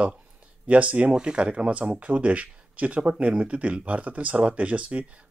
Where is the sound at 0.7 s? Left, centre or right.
Right.